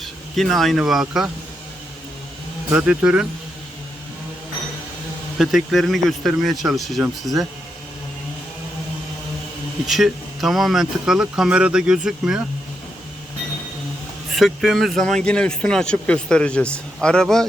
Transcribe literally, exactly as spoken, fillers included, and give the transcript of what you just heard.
Yine aynı vaka. Radyatörün peteklerini göstermeye çalışacağım size. İçi tamamen tıkalı, kamerada gözükmüyor. Söktüğümüz zaman yine üstünü açıp göstereceğiz. Araba